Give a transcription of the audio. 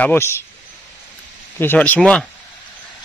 Bos. Oke sahabat semua.